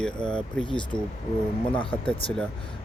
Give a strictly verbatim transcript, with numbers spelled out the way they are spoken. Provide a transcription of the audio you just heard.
Приїзду монаха Тецеля.